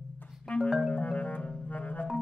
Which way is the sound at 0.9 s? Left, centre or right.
Left.